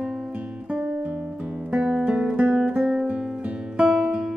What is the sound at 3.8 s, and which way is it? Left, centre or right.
Music, centre.